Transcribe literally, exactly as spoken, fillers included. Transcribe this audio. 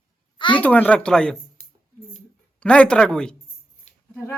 येतो का राग तुला? ये नाही तर राग वय.